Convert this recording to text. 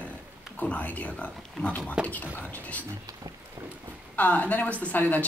このアイディアがまとまってきた感じですね。 And then it was decided that